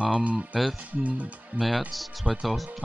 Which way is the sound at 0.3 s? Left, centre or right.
Right.